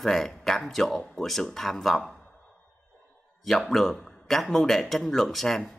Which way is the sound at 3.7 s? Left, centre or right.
Centre.